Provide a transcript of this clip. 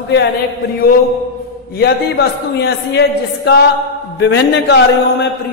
के अनेक प्रयोग। यदि वस्तु ऐसी है जिसका विभिन्न कार्यों में।